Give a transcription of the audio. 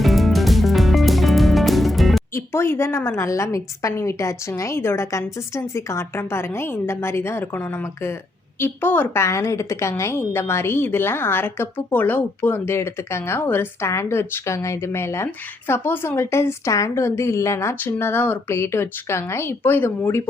இப்போ இதை நம்ம நல்லா மிக்ஸ் பண்ணி விட்டாச்சுங்க. இதோட கன்சிஸ்டன்சி காட்டுறேன் பாருங்கள், இந்த மாதிரி தான் இருக்கணும் நமக்கு. இப்போ ஒரு பேன் எடுத்துக்கங்க. இந்த மாதிரி இதில் அரை கப்பு போல் உப்பு வந்து எடுத்துக்கங்க. ஒரு ஸ்டாண்டு வச்சுக்கோங்க இது மேலே. சப்போஸ் உங்கள்கிட்ட ஸ்டாண்டு வந்து இல்லைன்னா சின்னதாக ஒரு பிளேட் வச்சுக்கோங்க. இப்போ இதை மூடி.